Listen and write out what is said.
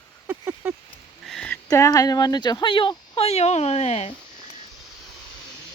Cas hais mas nws tseem hoj yog hoj yog no ne.